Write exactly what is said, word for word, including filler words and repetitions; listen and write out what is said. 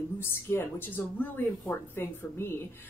Loose skin, which is a really important thing for me.